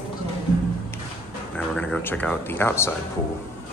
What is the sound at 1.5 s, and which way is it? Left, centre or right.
Speech, centre.